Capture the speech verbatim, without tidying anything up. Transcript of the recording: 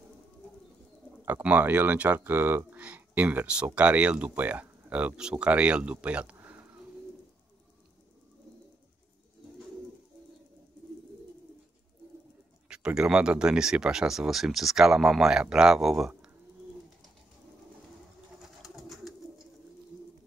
Acum el încearcă invers, s-o care el după ea, s-o care el după el. Și pe grămadă de nisip așa să vă simțiți ca la mamaia. Bravo, bă!